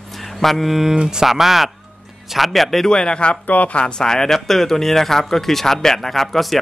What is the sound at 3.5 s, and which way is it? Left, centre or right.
Speech, left.